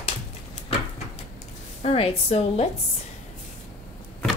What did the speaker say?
All right, so let's